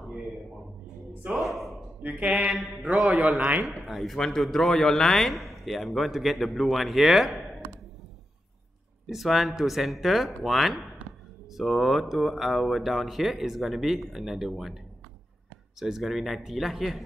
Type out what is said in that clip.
Here on B. So you can draw your line. If you want to draw your line, okay, I'm going to get the blue one here. This one to center, 1. So to our down here is going to be another 1. So it's going to be 90 lah here.